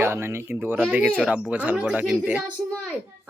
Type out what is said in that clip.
আনেনি, কিন্তু ওরা দেখেছে ওর আব্বুকে ঝাল বড়া কিনতে। সময়।